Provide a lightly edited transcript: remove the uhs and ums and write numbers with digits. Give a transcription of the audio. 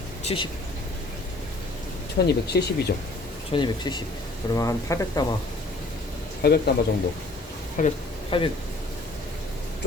70, 1270이죠. 1270. 그러면 한 800다마, 800다마 정도. 800, 800.